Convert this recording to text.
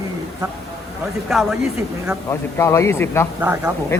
สัก119 120เลยครับ 119 120เนาะ ได้ครับผม